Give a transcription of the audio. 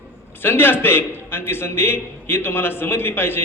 संधी असते आणि ती संधी ही तुम्हाला समजली पाहिजे.